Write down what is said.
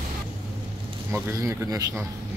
В магазине, конечно,